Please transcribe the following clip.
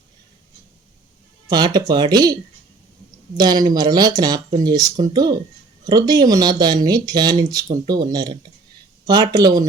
పాట పాడి దానిని మరలా జ్ఞాపకం చేసుకుంటూ హృదయమున దాన్ని ధ్యానించుకుంటూ ఉన్నారంట. పాటలో ఉన్న.